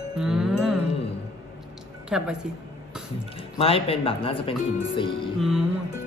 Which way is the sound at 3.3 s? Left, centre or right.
Centre.